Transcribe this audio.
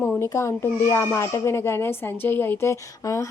మౌనిక అంటుంది. ఆ మాట వినగానే సంజయ్ అయితే.